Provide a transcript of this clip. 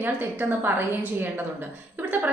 തെറ്റെന്ന് പറയുകയും ചെയ്യേണ്ടതുണ്ട്. ഇവിടുത്തെ.